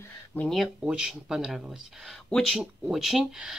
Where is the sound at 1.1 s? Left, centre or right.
Centre.